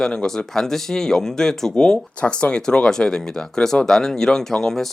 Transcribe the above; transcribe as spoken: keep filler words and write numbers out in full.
다는 것을 반드시 염두에 두고 작성에 들어가셔야 됩니다. 그래서 나는 이런 경험했.